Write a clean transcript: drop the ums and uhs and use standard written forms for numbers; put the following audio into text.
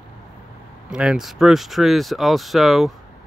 And spruce trees also.